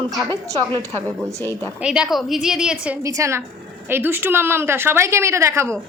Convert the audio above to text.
খাবে, চকলেট খাবে বলছে। এই দেখো, এই দেখো ভিজিয়ে দিয়েছে বিছানা। এই দুষ্টু মাম্মামটা, সবাইকে আমি এটা দেখাবো।